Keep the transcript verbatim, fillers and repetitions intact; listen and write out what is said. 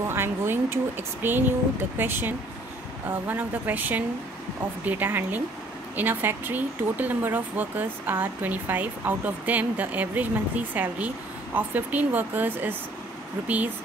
I'm going to explain you the question, uh, one of the question of data handling. In a factory, total number of workers are twenty-five. Out of them, the average monthly salary of fifteen workers is rupees.